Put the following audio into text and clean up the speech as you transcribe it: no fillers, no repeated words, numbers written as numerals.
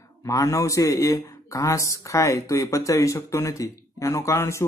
માનવ છે એ ઘાસ ખાય તો એ પચાવી શકતો નથી. એનું કારણ શું?